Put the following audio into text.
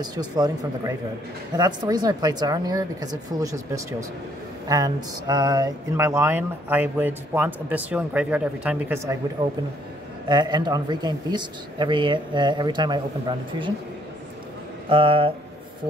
Bystials floating from the graveyard. And that's the reason I played Saronir, because it foolishes Bystials. And in my line, I would want a Bystial in graveyard every time because I would open end on Regained Beast every time I open Branded Fusion.